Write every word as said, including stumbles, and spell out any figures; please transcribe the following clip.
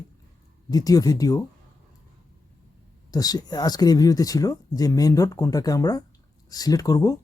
দ্বিতীয় ভিডিও। তো আজকের এই ভিডিওতে ছিল যে মেন রোড কোনটাকে আমরা সিলেক্ট করব।